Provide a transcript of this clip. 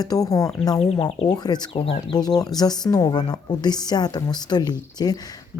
Святого Наума Охридського було засновано у X столітті.